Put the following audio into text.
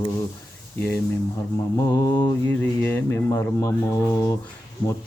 ఏమి మర్మమో ఇది ఏమి మర్మమో.